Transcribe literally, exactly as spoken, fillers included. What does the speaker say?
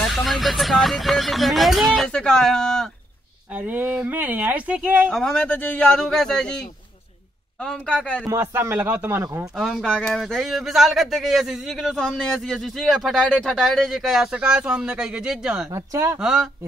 तुम्हें तो सिखा दी थी ऐसे मैंने सिखाया। हाँ। अरे मैंने ऐसे किया। अब हमें तो जी याद हो गए सही जी, अब हम क्या कह रहे मास्टर में लगाओ तुम्हारे को। अब हम क्या कह रहे सही विशाल करते गए ऐसी सीख लो सो हमने ऐसी ऐसी सीख फटाड़े ठटाड़े जी कहा सिखाया सो हमने कही के जीत जाए। अच्छा। हाँ।